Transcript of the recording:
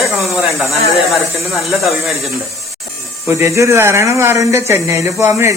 വെക്കണമെന്ന് പറയണ്ട, നല്ല മരത്തിന്റെ നല്ല തവി മേടിച്ചിട്ടുണ്ട്. പുതിയ ചുരിദാറാണ് പാറുവിന്റെ. ചെന്നൈയിൽ പോകാൻ.